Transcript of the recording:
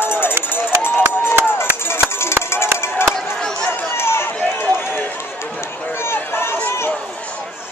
Number 88 takes over there for QB keep. Gets stopped. They're going third down for the Spartans.